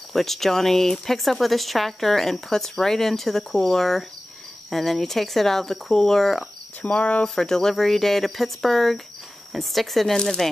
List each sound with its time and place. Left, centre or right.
0.1 s speech: centre
6.8 s speech: left
7.3 s speech: centre